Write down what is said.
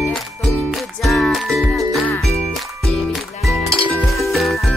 एकदम गोजान आरोना। दे बिदिब्ला।